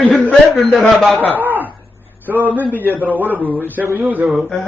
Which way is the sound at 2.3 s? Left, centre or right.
Right.